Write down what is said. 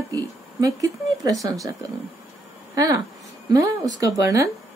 की मैं कितनी प्रशंसा करूं, है ना, मैं उसका वर्णन।